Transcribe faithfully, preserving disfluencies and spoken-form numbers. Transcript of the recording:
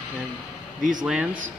And these lands.